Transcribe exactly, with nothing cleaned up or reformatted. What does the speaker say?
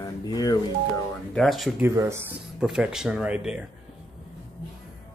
And there we go. And that should give us perfection right there.